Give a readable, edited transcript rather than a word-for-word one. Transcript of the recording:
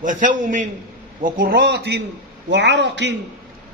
وثوم وكرات وعرق.